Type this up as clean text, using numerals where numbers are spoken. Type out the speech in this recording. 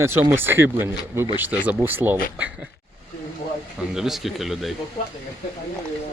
На цьому схибленні, вибачте, забув слово. Вон, дивись, скільки людей.